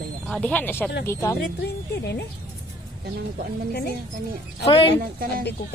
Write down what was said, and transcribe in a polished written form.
Ah, diha na siya gikan. 320 din eh. Kanang kuan man ni siya kani. Fern. Kanang.